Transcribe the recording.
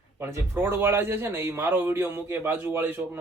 પણ જે ફ્રોડ વાળા જે છે ને, એ મારો વિડીયો મૂકે, બાજુવાળી શોપનો.